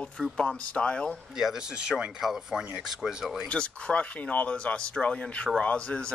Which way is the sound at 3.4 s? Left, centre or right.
Centre.